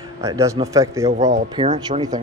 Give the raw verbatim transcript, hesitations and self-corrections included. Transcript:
Uh, it doesn't affect the overall appearance or anything.